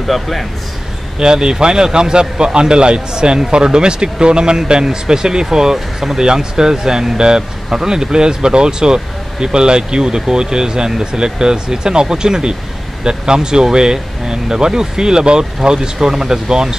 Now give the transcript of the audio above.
Our plans. Yeah, the final comes up under lights, and for a domestic tournament, and especially for some of the youngsters and not only the players but also people like you, the coaches and the selectors, it's an opportunity that comes your way. And what do you feel about how this tournament has gone?